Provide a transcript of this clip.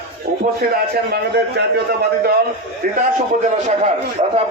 উপস্থিত আছেন বাংলাদেশ জাতীয়তাবাদী দল তিতাস উপজেলা শাখার তথা।